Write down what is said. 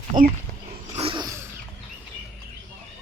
ওমা।